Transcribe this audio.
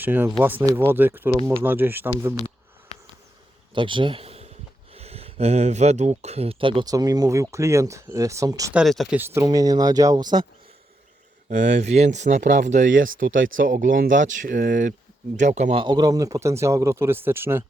Własnej wody, którą można gdzieś tam Także według tego, co mi mówił klient, są cztery takie strumienie na działce, więc naprawdę jest tutaj co oglądać. Działka ma ogromny potencjał agroturystyczny.